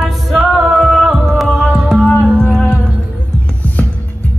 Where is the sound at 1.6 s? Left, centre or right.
Right.